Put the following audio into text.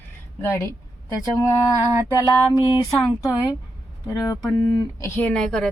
गाडी. त्याच्यामुळं त्याला मी सांगतोय तर पण हे नाही करत.